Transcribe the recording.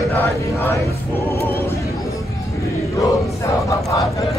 Дай Ais fugimus, freedom.